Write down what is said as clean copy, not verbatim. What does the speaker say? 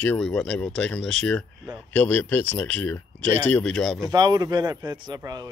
Year. We wasn't able to take him this year. No. He'll be at Pitts next year. JT will be driving him. If I would have been at Pitts, I probably would.